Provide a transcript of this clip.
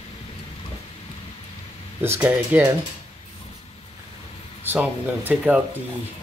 This guy again. So I'm going to take out the